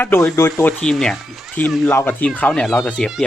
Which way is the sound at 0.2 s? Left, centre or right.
Left.